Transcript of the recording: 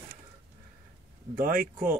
Dayco.